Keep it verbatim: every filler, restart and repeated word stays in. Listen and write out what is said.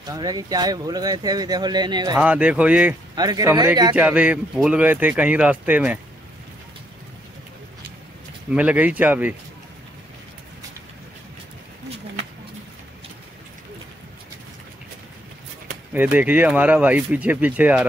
कमरे की चाबी भूल गए थे, अभी देखो लेने गए। हाँ देखो ये अरे गिर गए कमरे की जाके। चाबी भूल गए थे कहीं रास्ते में, मिल गई चाबी। ये देखिए हमारा भाई पीछे पीछे आ रहा।